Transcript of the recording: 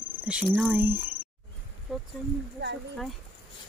Ta chỉ nói. Tốt chứ, tốt.